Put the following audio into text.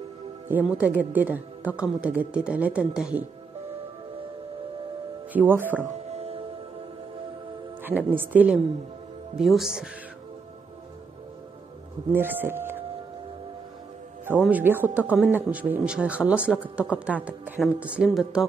هي متجددة، طاقة متجددة لا تنتهي، في وفرة، إحنا بنستلم بيسر وبنرسل. فهو مش بياخد طاقة منك، مش هيخلص لك الطاقة بتاعتك، إحنا متصلين بالطاقة.